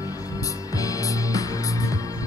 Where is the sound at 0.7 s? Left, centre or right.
Left.